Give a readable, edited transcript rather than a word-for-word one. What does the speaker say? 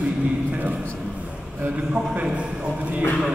Detail. The cockpit of the vehicle.